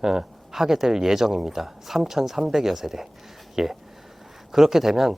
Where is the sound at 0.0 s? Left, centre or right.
Centre.